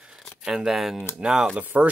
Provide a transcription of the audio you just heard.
And then now the first